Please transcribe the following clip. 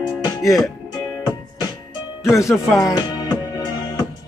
Yeah. You're so fine.